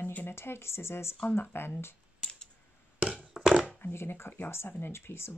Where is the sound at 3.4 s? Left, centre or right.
Right.